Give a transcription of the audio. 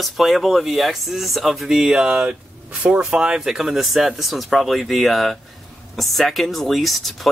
Playable of EXs of the 4 or 5 that come in this set. This one's probably the second least